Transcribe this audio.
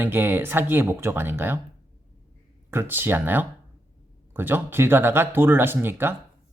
게 사기의 목적 아닌가요? 그렇지 않나요? 그죠? 길 가다가 도를 아십니까?